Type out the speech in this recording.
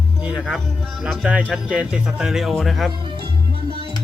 นี่นะครับ รับได้ชัดเจนติดสเตอริโอนะครับ